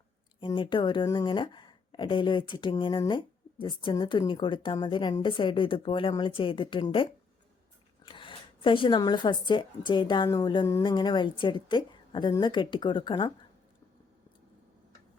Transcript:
എന്നിട്ട് ഓരോന്നിങ്ങനെ ഇടയിൽ വെച്ചിട്ട് ഇങ്ങനെ ഒന്ന് ജസ്റ്റ് ഒന്ന് തുന്നി കൊടുത്താൽ മതി. രണ്ട് സൈഡും ഇതുപോലെ നമ്മൾ ചെയ്തിട്ടുണ്ട്. ശേഷം നമ്മൾ ഫസ്റ്റ് ചെയ്ത ആ നൂലൊന്നിങ്ങനെ വലിച്ചെടുത്ത് അതൊന്ന് കെട്ടിക്കൊടുക്കണം.